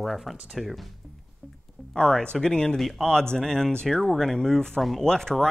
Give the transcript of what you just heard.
Reference 2. All right, so getting into the odds and ends here, we're going to move from left to right.